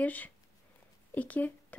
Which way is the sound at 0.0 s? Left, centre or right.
Left.